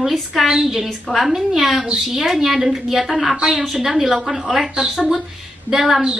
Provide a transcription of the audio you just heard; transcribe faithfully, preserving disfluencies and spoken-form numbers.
Menuliskan jenis kelaminnya, usianya, dan kegiatan apa yang sedang dilakukan oleh tersebut dalam.